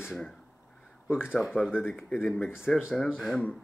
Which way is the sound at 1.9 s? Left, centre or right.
Centre.